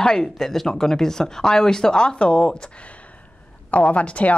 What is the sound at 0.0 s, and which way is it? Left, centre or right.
A woman's voice, centre.